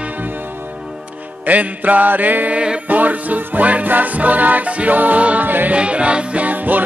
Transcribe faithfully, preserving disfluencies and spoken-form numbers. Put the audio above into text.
Entraré por sus puertas con acción de gracias, por